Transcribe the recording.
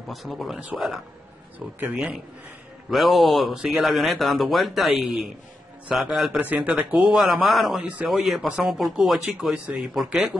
Pasando por Venezuela. So, qué bien. Luego sigue la avioneta dando vueltas y saca al presidente de Cuba la mano y dice: oye, pasamos por Cuba, chicos. Dice: ¿y por qué?